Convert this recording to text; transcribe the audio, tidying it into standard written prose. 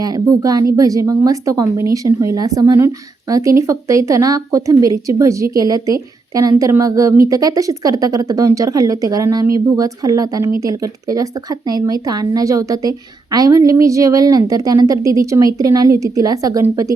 भुगा आणि भजे मग मस्त कॉम्बिनेशन होईल असं म्हणून तिने फक्त इथं ना कोथिंबिरीची भजी केल्या ते. त्यानंतर मग मी तर काय तशीच करता करता दोन चार खाल्ले होते, कारण आम्ही भुगाच खाल्ला होता आणि मी तेलकट तितकं जास्त खात नाही. मग इथं अण्णा जेवतात ते. आई म्हणली मी जेवेल नंतर. त्यानंतर दीदीची मैत्रीण आली होती, तिला असा गणपती.